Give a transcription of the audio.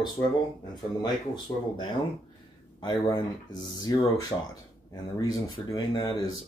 Swivel, and from the MicroSwivel down, I run zero shot. And the reason for doing that is